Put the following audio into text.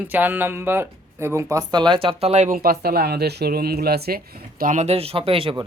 4 number এবং পাঁচতলায়, চারতলায় এবং পাঁচতলায় আমাদের শোরুমগুলো আছে। তো আমাদের শপে এসে পড়ে।